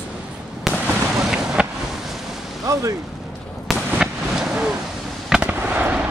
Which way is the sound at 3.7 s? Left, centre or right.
Centre.